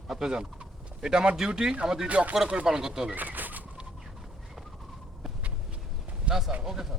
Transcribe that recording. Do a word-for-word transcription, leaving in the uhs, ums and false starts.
আপনি যান, এটা আমার ডিউটি, আমার ডিউটি অক্ষর অক্ষরে পালন করতে হবে। না sir, okay sir.